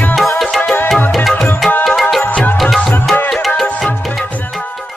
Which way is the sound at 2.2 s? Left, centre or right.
Left.